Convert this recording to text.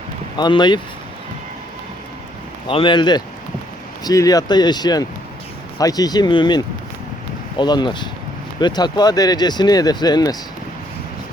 Anlayıp amelde, fiiliyatta yaşayan hakiki mümin olanlar ve takva derecesini hedefleyenler.